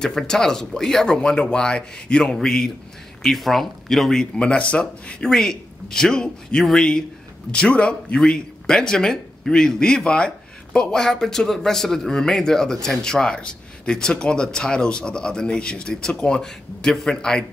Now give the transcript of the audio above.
Different titles. You ever wonder why you don't read Ephraim? You don't read Manasseh? You read Jew, you read Judah, you read Benjamin, you read Levi. But what happened to the rest of the remainder of the 10 tribes? They took on the titles of the other nations. They took on different